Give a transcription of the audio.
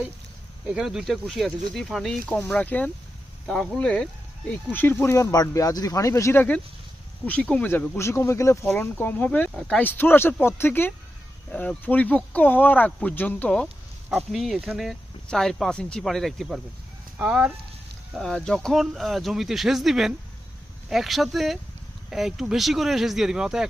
এখানে দুইটা কুশি আছে, যদি পানি কম রাখেন তাহলে এই কুশির পরিমাণ বাড়বে, আর যদি পানি বেশি রাখেন কুশি কমে যাবে। কুশি কমে গেলে ফলন কম হবে। কাইস্থর আসার পর থেকে পরিপক্ক হওয়ার আগ পর্যন্ত আপনি এখানে 4-5 ইঞ্চি পানি রাখতে পারবেন। আর যখন জমিতে সেচ দিবেন একসাথে একটু বেশি করে সেচ দিয়ে দিবেন, অর্থাৎ।